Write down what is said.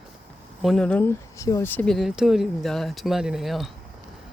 오늘은 10월 11일 토요일입니다. 주말이네요.